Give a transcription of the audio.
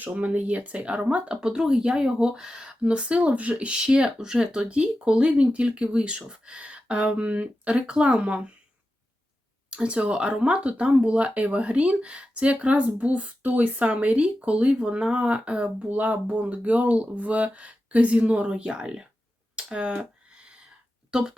Що у мене є цей аромат, а по-друге, я його носила вже тоді, коли він тільки вийшов. Реклама цього аромату там була Ева Грін. Це якраз був той самий рік, коли вона була Bond Girl в Казіно Рояль. Тобто